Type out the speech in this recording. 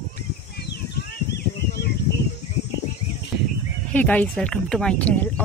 Hey guys, welcome to my channel.